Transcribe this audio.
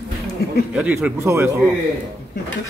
애들이 저를 무서워해서.